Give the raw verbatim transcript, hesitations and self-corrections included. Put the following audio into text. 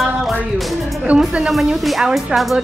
How are you? Kumusta naman yung three hours travel?